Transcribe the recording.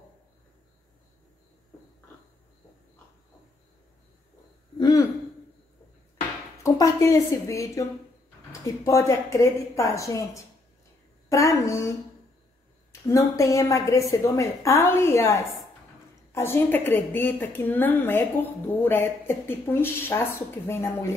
Compartilhe esse vídeo e pode acreditar, gente. Pra mim, não tem emagrecedor melhor. Aliás, a gente acredita que não é gordura, é tipo um inchaço que vem na mulher.